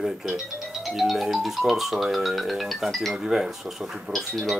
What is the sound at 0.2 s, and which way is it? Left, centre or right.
Speech, centre.